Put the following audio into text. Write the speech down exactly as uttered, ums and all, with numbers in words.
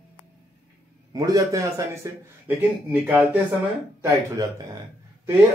मुड़ जाते हैं आसानी से, लेकिन निकालते समय टाइट हो जाते हैं। तो ये।